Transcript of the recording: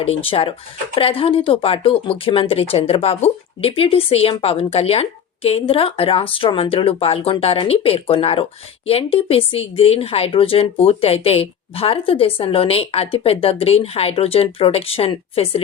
వెల్లడించారు. ప్రధానితో పాటు ముఖ్యమంత్రి చంద్రబాబు, డిప్యూటీ సీఎం పవన్ కళ్యాణ్, కేంద్ర రాష్ట్ర మంత్రులు పాల్గొంటారని పేర్కొన్నారు. NTPC green hydrogen పూర్తి అయితే భారతదేశంలోనే అతిపెద్ద green hydrogen production facility.